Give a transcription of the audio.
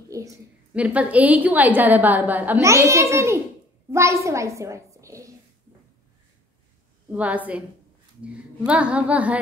मेरे पास ए ही क्यों आई जा रहा है बार बार? अब मैं ए से नहीं, वाई से, वाई से, वाई से, वाह से, वाह वाह।